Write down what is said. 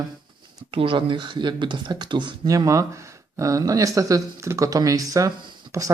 Tu żadnych jakby defektów nie ma. No niestety tylko to miejsce.